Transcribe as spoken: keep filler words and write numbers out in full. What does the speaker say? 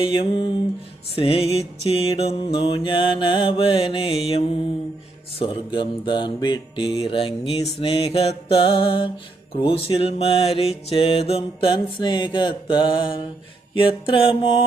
സ്നേഹിച്ചിടുന്നു ഞാൻ അവനെയും. സ്വർഗം താൻ വിട്ടിറങ്ങി സ്നേഹത്താൽ, ക്രൂശിൽ മരിച്ചതും തൻ സ്നേഹത്താൽ. എത്ര.